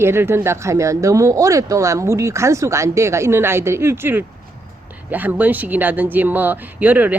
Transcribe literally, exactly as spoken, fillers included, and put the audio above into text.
예를 든다 하면 너무 오랫동안 물이 관수가 안 돼가 있는 아이들 일주일 한 번씩이라든지 뭐 열흘에.